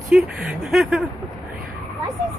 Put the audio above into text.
Was ist